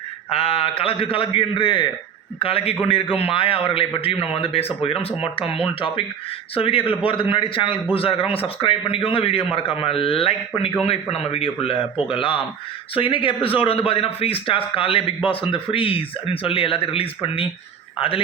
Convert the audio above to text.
கலக்கு கலக்கு என்று கலக்கி கொண்டிருக்கும் மாயா அவர்களை பற்றியும் நம்ம வந்து பேச போகிறோம். ஸோ மொத்தம் மூணு டாபிக். ஸோ வீடியோக்குள்ளே போகிறதுக்கு முன்னாடி சேனலுக்கு புதுசாக இருக்கிறவங்க சப்ஸ்கிரைப் பண்ணிக்கோங்க, வீடியோ மறக்காமல் லைக் பண்ணிக்கோங்க. இப்போ நம்ம வீடியோக்குள்ளே போகலாம். ஸோ இன்றைக்கி எபிசோட் வந்து பார்த்தீங்கன்னா ஃப்ரீஸ் டாஸ்க். காலையிலே பிக் பாஸ் வந்து ஃப்ரீஸ் அப்படின்னு சொல்லி எல்லாத்தையும் ரிலீஸ் பண்ணி அதிலே.